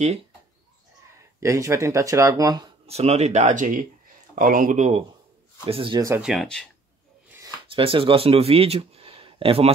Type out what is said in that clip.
E a gente vai tentar tirar alguma sonoridade aí ao longo desses dias adiante. Espero que vocês gostem do vídeo. A informação.